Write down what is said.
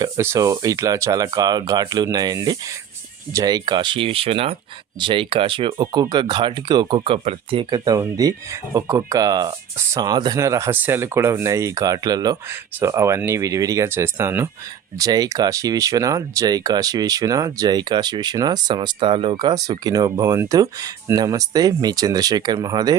So ఇట్లా చాలా ఘాట్లు ఉన్నాయండి. జై కాశీ విశ్వనాథ్, జై కాశీ. ఒక్కొక్క ఘాటుకి ఒక్కొక్క ప్రత్యేకత ఉంది, ఒక్కొక్క సాధన రహస్యాలు కూడా ఉన్నాయి ఈ ఘాట్లలో. సో అవన్నీ విడివిడిగా చేస్తాను. జై కాశీ విశ్వనాథ్, జై కాశీ విశ్వనాథ్, జై కాశీ విశ్వనాథ్. సమస్తాలోక సుఖినో భవంతు. నమస్తే, మీ చంద్రశేఖర్ మహాదేవ్.